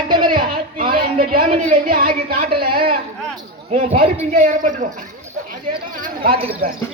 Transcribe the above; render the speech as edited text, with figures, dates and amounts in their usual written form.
இந்த டைம் நீ வெளியே ஆகி காட்டல, உன் பருப்பு இங்கே ஏற்பட்டுடும். பாத்துக்கிட்ட.